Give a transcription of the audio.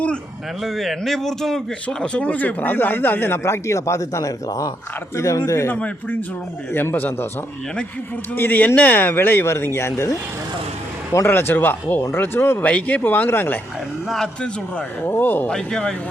நல்லது என்னை பொறுத்தளவுக்கு. Super super super. அது நான் ப்ராக்டிக்கலாக பார்த்துட்டு தானே இருக்கிறோம். இதை வந்து நம்ம எப்படின்னு சொல்ல முடியாது. ரொம்ப சந்தோஷம். எனக்கு பொறுத்தளவுக்கு. இது என்ன விலை வருதுங்க அந்த இது? 1.5 லட்ச ரூபா. ஓ, 1.5 லட்ச ரூபா பைக்கே இப்போ வாங்குறாங்களே. எல்லாம் அத்தைன்னு சொல்கிறாங்க. ஓ. பைக்கே வாங்கி.